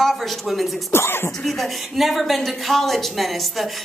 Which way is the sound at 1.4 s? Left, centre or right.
Centre.